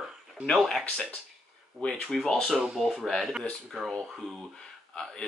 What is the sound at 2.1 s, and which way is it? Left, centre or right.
Speech, centre.